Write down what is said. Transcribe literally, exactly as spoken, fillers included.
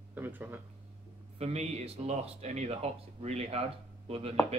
Let me try it. For me, it's lost any of the hops it really had, other than a bit.